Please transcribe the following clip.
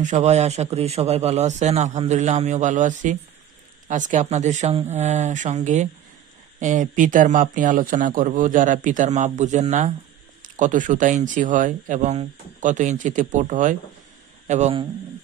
সবাই আশা করি সবাই ভালো আছেন। আলহামদুলিল্লাহ আমিও ভালো আছি। আজকে আপনাদের সঙ্গে পিতার মাপ নিয়ে আলোচনা করব। যারা পিতার মাপ বুঝেন না, কত সুতা ইঞ্চি হয় এবং কত ইঞ্চিতে পোট হয় এবং